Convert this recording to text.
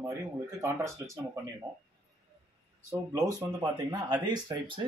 மாதிரி உங்களுக்கு கான்ட்ராஸ்ட் வச்சு நம்ம பண்ணியிருக்கோம். ஸோ ப்ளவுஸ் வந்து பார்த்தீங்கன்னா அதே ஸ்ட்ரைப்ஸு.